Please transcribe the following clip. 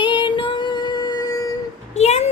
வேணும்.